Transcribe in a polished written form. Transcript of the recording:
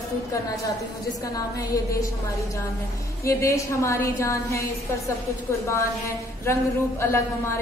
प्रस्तुत करना चाहती हूँ, जिसका नाम है ये देश हमारी जान है। ये देश हमारी जान है, इस पर सब कुछ कुर्बान है। रंग रूप अलग हमारे।